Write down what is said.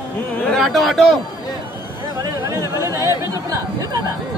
हटो हटो।